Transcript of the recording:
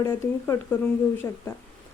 तुम्ही कट करून घेऊ शकता.